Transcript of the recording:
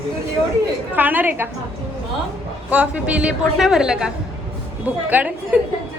खाणार आहे का? कॉफी पिली, पोट नाही भरलं का? भुक्कड.